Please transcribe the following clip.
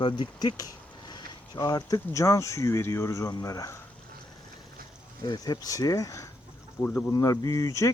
Diktik. Artık can suyu veriyoruz onlara. Evet, hepsi burada, bunlar büyüyecek.